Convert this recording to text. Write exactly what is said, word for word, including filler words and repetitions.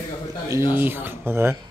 Hijo. Vamos a ver.